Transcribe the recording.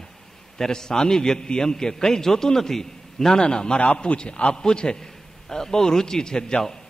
ત્યારે સામી વ્યક્તિ એમ કે કઈ જોતું નથી, ના ના ના, મારે આપવું છે, આપવું છે, બહુ રુચિ છે, જાઓ.